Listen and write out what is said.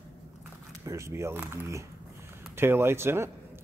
Appears to be LED taillights in it.